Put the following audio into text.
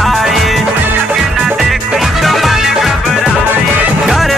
आए, भैया के ना देखूं तो मन घबराए। घर।